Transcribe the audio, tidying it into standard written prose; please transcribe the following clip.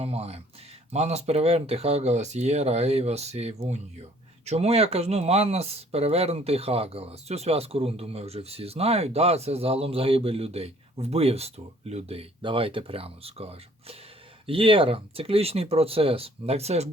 Маємо? Манас перевернутий, Хагалас, Єра, Ейвас і Вуньо. Чому я кажу, ну, Манас перевернутий, Хагалас? Цю зв'язку рун, думаю, вже всі знають. Да, це загалом загибель людей, вбивство людей. Давайте прямо скажемо. Єра, циклічний процес. Так це ж.